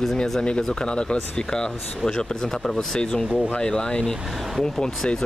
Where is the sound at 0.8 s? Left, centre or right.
Left.